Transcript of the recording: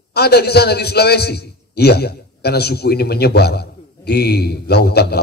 Ada di sana di Sulawesi. Iya, karena suku ini menyebar di lautan.